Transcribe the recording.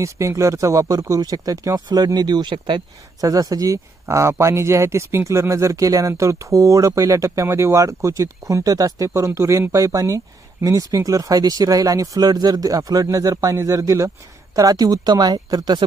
स्प्रिंकलरचा वापर करू शकतात किंवा फ्लडने देऊ शकतात. सहजासहजी पाणी जे आहे ते स्प्रिंकलरनं जर केल्यानंतर थोडं पहिल्या टप्प्यामध्ये वाढ क्वचित खुंटत असते, परंतु रेनपाईप आणि मिनी स्प्रिंकलर फायदेशीर राहील आणि फ्लडनं जर पाणी जर दिलं तर अतिउत्तम आहे. तर तसं.